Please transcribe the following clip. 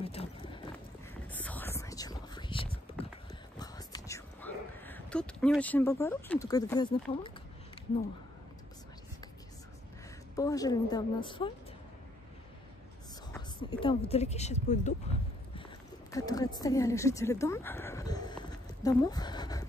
Там сосны чумовые, сейчас вам покажу. Просто чума. Тут не очень облагорожено, только это грязная помойка. Но посмотрите, какие сосны. Положили недавно асфальт. Сосны. И там вдалеке сейчас будет дуб, который отстояли жители домов.